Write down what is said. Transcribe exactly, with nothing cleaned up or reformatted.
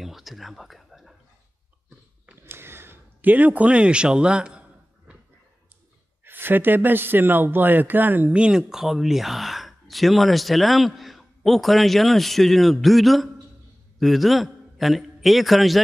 Muhtemelen bakın böyle. Gelelim konu inşallah. Fetebesseme zâyeken min kavliha. Süleyman Aleyhisselam o karıncanın sözünü duydu. Duydu. Yani ey karıncalar.